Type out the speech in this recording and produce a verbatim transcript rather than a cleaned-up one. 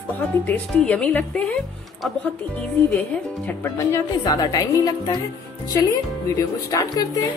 बहुत ही tasty yummy लगते हैं और बहुत ही इजी वे है, झटपट बन जाते हैं, ज्यादा टाइम नहीं लगता है। चलिए वीडियो को स्टार्ट करते हैं।